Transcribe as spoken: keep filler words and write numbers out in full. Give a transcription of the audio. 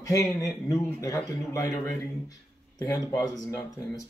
Painting it new. I got the new light already. The handlebars is nothing. It's